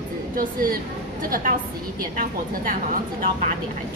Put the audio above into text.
就是这个到11点，但火车站好像只到8点还。